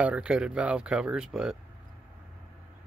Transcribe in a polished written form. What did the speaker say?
Powder coated valve covers, but.